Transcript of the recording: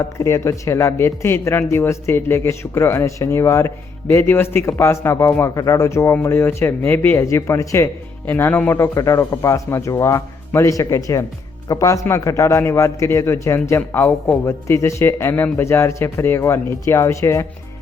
કરીએ તો છેલ્લા 2થી 3 દિવસથી, એટલે કે શુક્ર અને શનિવાર 2 દિવસથી કપાસના ભાવમાં ઘટાડો જોવા મળ્યો છે. મે બી હજી પણ છે એ નાનો મોટો ઘટાડો કપાસમાં જોવા મળી શકે છે. કપાસમાં ઘટાડાની વાત કરીએ તો જેમ જેમ આવકો વધતી જશે એમ એમ બજાર છે ફરી એકવાર નીચે આવશે.